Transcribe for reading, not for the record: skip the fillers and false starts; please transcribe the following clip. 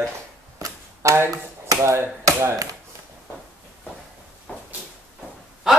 1, 2, 3.